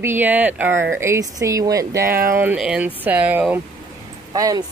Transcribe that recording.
Yet. Our AC went down, and so I am